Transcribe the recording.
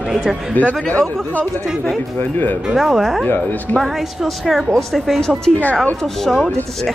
We hebben nu ook een grote tv. Die wij nu hebben. Wel hè? Ja, dit is maar hij is veel scherper. Onze tv is al 10 jaar oud of zo. Dit is echt.